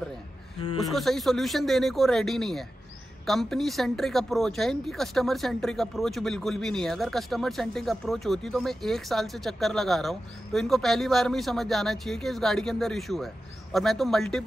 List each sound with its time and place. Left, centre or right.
0.6 s speech: centre
0.9 s speech: centre